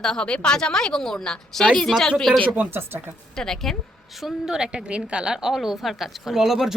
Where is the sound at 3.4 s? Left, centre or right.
Centre.